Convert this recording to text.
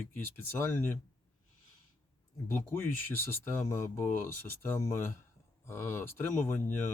Якісь спеціальні блокуючі системи або системи стримування.